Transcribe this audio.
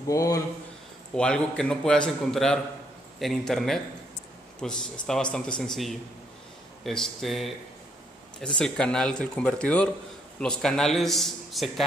O algo que no puedas encontrar en internet, pues está bastante sencillo. Ese es el canal del convertidor. Los canales se cambian.